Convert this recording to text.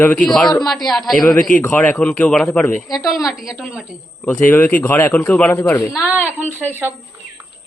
এভাবে কি ঘর মাটি, আঠালো। এভাবে কি ঘর এখন কেউ বানাতে পারবে? এটল মাটি, এটল মাটি। বলছে, এইভাবে কি ঘর এখন কেউ বানাতে পারবে? না, এখন সেই সব।